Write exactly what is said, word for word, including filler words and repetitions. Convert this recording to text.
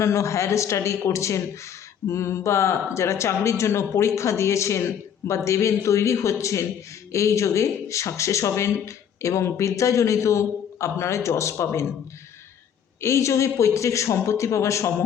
অন্যান্য higher study করছেন বা যারা চাকরির জন্য পরীক্ষা দিয়েছেন বা দেবেন, তৈরি হচ্ছেন, এই যোগে সাকসেস হবেন এবং বিদ্যাজনিত আপনারা যশ পাবেন। এই যোগে পৈতৃক সম্পত্তি পাওয়ার সম্ভাবনা।